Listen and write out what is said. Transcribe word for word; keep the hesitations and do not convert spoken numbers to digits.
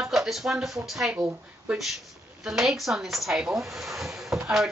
I've got this wonderful table, which the legs on this table are